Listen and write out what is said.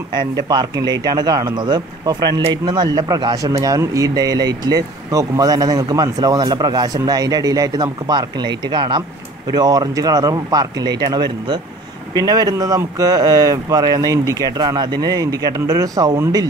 എന്റെ പാർക്കിംഗ് ലൈറ്റാണ് കാണുന്നത്. അപ്പോൾ ഫ്രണ്ട് ലൈറ്റിന് നല്ല പ്രകാശമുണ്ട്. ഞാൻ ഈ ഡേ ലൈറ്റിൽ നോക്കുമ്പോൾ തന്നെ നിങ്ങൾക്ക് മനസ്സിലാവും നല്ല പ്രകാശമുണ്ട്. അതിന്റെ അടിയിലായിട്ട് നമുക്ക് പാർക്കിംഗ് ലൈറ്റ് കാണാം. ഒരു orange colour parking ലൈറ്റാണ് വരുന്നത്. പിന്നെ വരുന്നത് നമുക്ക് പറയുന്ന ഇൻഡിക്കേറ്ററാണ്. അതിന് ഇൻഡിക്കേറ്ററിന്റെ ഒരു സൗണ്ട് ഇല്ല.